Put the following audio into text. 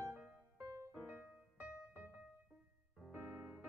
(no speech)